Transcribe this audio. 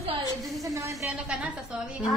Entonces se me van entregando canastas todavía.